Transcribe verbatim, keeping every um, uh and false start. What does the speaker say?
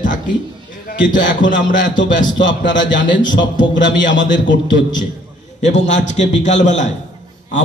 থাকি, কিন্তু এখন আমরা এত ব্যস্ত, আপনারা জানেন, সব প্রোগ্রামই আমাদের করতে হচ্ছে। এবং আজকে বিকালবেলায়।